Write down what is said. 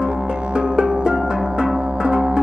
(no speech)